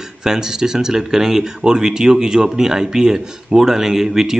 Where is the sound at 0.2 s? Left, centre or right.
Centre.